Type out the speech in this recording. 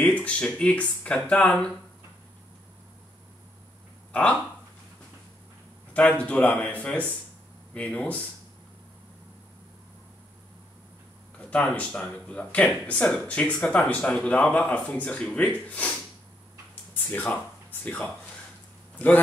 כש-x קטן, מתי גדולה מ-0? מינוס, קטן מ-2. כן, בסדר, כש-x קטן מ-2.4 הפונקציה חיובית. סליחה, סליחה. לא יודע.